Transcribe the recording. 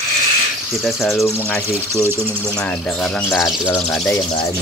Kita selalu mengasih clue itu mumpung ada, karena nggak ada, kalau nggak ada ya nggak ada.